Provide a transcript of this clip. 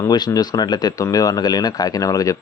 రంగు విషయం చూసుకున్నట్లయితే 9 వర్ణ కలిగిన కాకి నెమలుగా.